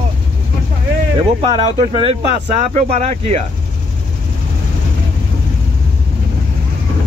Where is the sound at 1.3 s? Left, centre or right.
Right.